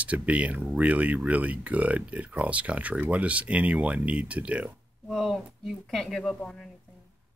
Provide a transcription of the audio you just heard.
To being really, really good at cross country? What does anyone need to do? Well, you can't give up on anything.